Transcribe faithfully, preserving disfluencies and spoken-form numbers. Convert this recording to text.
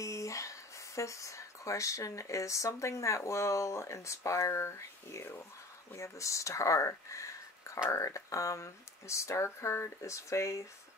The fifth question is something that will inspire you. We have the star card. Um, the star card is faith.